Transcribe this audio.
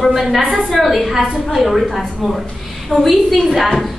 Government necessarily has to prioritize more. And we think that